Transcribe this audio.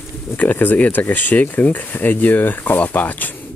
A következő érdekességünk egy kalapács.